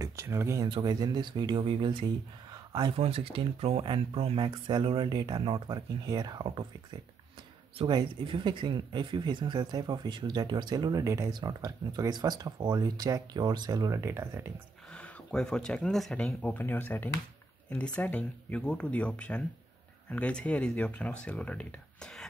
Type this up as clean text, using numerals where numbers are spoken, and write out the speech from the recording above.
Channel again. So guys, in this video we will see iPhone 16 Pro and Pro Max cellular data not working here, how to fix it. So guys, if you're facing such type of issues that your cellular data is not working, so guys, first of all you check your cellular data settings. Go for checking the setting, open your settings. In the setting you go to the option, and guys, here is the option of cellular data.